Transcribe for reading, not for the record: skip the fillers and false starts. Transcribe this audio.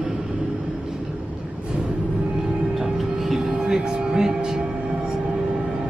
Time to kill him. Quick sprint.